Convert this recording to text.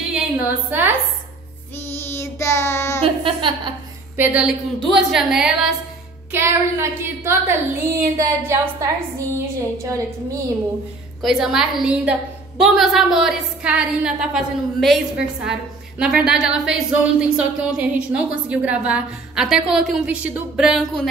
Em nossas vidas. Pedro ali com duas janelas. Karen aqui toda linda, de All-Starzinho, gente. Olha que mimo. Coisa mais linda. Bom, meus amores, Karina tá fazendo mêsversário. Na verdade, ela fez ontem, só que ontem a gente não conseguiu gravar. Até coloquei um vestido branco, né?